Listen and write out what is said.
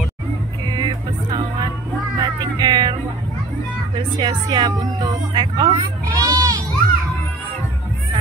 Oke, pesawat Batik Air bersiap-siap untuk take off.